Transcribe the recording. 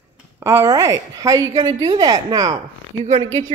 All right, how are you going to do that now? You're going to get your